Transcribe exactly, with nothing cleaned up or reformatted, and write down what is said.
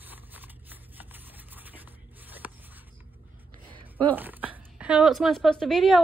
Well, how else am I supposed to video?